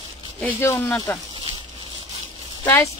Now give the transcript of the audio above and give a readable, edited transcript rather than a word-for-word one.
এই যে ওন্নাটা, প্রাইস।